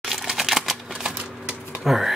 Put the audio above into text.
Alright.